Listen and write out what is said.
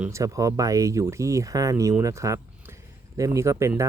เฉพาะใบอยู่ที่ 5 นิ้วนะครับ เล่มนี้ก็เป็นด้